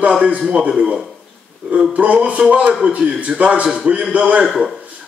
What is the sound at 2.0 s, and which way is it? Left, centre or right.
A man's voice, right.